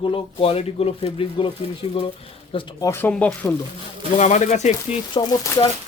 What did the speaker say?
কোয়ালিটিগুলো, ফেব্রিকগুলো, ফিনিশিংগুলো জাস্ট অসম্ভব সুন্দর। এবং আমাদের কাছে একটি চমৎকার।